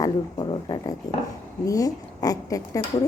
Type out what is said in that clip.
আলুর পরোটাটাকে নিয়ে একটা একটা করে।